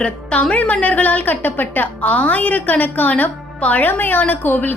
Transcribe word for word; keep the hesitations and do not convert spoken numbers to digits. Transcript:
தமிழ் மன்னர்களால் கட்டப்பட்ட ஆயிரக்கணக்கான பழமையான கோவில்.